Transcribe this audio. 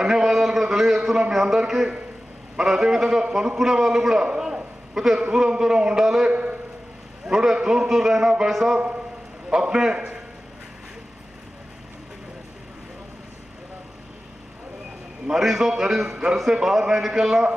ధన్యవాదాలు కూడా తెలియజేస్తున్నాం మీ అందరికీ. మరి అదేవిధంగా కొనుక్కునే వాళ్ళు కూడా కొద్దిగా దూరం దూరం ఉండాలి. थोड़े दूर दूर रहना भाई साहब, अपने मरीजों घर से बाहर नहीं निकलना।